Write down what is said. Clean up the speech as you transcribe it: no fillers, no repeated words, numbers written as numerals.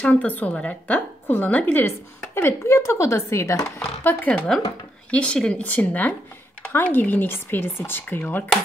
Çantası olarak da kullanabiliriz. Evet, bu yatak odasıydı. Bakalım yeşilin içinden hangi Winx perisi çıkıyor?